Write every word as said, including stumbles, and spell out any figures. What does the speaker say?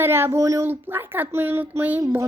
Abone olup like atmayı unutmayın.